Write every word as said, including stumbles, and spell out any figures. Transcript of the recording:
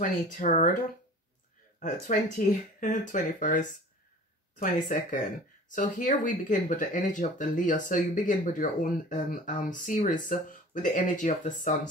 twenty-third, uh, twenty, twenty-first, twenty-second. So here we begin with the energy of the Leo. So you begin with your own um, um, series with the energy of the sun.